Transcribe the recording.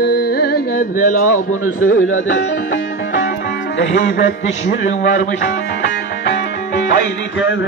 Evvela bunu söyledi. Ne heybetli şirin varmış. Hayli.